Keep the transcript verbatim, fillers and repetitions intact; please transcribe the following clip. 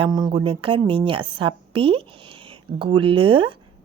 Yang menggunakan minyak sapi, gula.